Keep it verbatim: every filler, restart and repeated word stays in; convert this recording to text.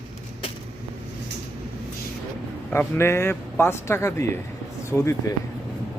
আপনি পাঁচ টাকা দিয়ে সৌদিতে।